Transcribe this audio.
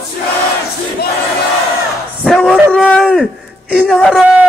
세월호를 인양하라!